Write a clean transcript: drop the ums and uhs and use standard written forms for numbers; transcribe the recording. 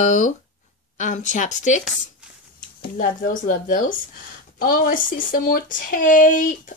Chapsticks. Love those, love those. Oh, I see some more tape.